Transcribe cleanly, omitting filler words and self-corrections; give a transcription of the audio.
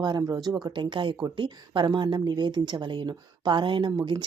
సోమవారం రోజు ఒక టెంకాయ కొట్టి పరమాన్నం నివేదించవలయును. పారాయణం ముగించ.